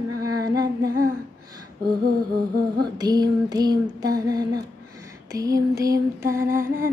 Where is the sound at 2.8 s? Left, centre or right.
Centre.